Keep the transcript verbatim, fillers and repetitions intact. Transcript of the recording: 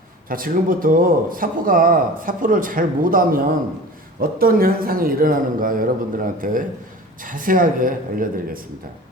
자, 지금부터 사포가 사포를 잘 못하면 어떤 현상이 일어나는가 여러분들한테 자세하게 알려드리겠습니다.